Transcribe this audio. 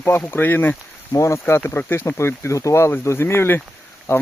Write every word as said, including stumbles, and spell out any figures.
Степах України, можна сказати, практично підготувались до зимівлі. А